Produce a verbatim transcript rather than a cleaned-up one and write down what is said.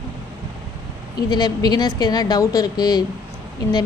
இதில் பிகினர்ஸ்க்கு எதனா டவுட் இருக்குது, இந்த.